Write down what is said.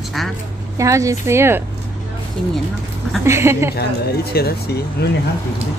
Chả. Chả gì xíu. Chị nhện nó. Chả là ít xe đó xí, nó này hắn thì.